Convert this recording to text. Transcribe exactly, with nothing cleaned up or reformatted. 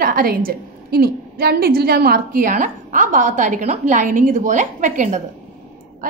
അര ഇഞ്ച്. ഇനി രണ്ട് ഇഞ്ചിൽ ഞാൻ മാർക്ക് ചെയ്യാണ്. ആ ഭാഗത്തായിരിക്കണം ലൈനിങ് ഇതുപോലെ വെക്കേണ്ടത്.